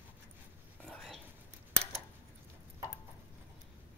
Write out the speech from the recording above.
A ver.